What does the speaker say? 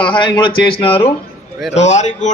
సహాయం కూడా చేసినారు. సో వారికి కూడా.